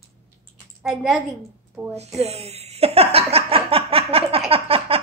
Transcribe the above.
Another boy.